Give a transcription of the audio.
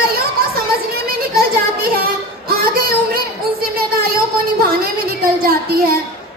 को समझने में निकल जाती है, आधी उम्र उन जिम्मेदारियों को निभाने में निकल जाती है।